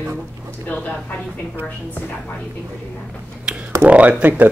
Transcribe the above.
To build up. How do you think the Russians see that? Why do you think they're doing that? Well, I think that